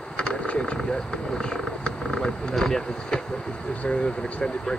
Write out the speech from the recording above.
Next chance you get, which might not gonna be after this camp, but is there an extended break?